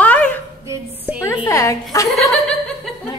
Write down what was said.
Did say. Perfect.